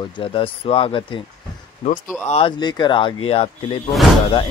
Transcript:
ज़्यादा स्वागत है। दोस्तों आज लेकर आ गए आपके लिए बहुत ज़्यादा।